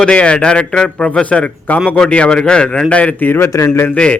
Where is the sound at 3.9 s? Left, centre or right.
Left.